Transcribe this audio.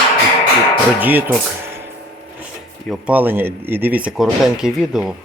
І про діток, і опалення. І дивіться, коротеньке відео.